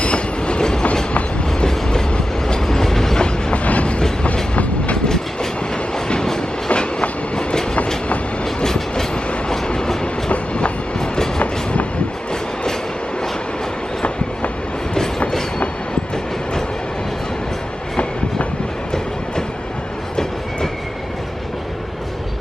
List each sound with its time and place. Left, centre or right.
0.0 s train: left; by 3.2 s centre
3.2 s train: left
3.5 s train: left
5.0 s train: centre
6.7 s train: left
8.6 s train: centre
10.3 s train: left
15.0 s train: centre